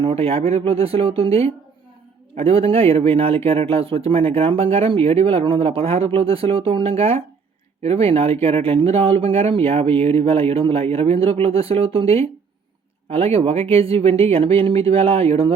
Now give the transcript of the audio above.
150 రూపాయల దశలు అవుతుంది. అదేవిధంగా 24 క్యారెట్ల స్వచ్ఛమైన గ్రామ్ బంగారం 7,216 రూపాయల దశలు అవుతూ ఉండగా, 24 క్యారెట్ల 8 గ్రాముల బంగారం 57,728 రూపాయల దశలు అవుతుంది. అలాగే 1 కేజీ వెండి 88,700.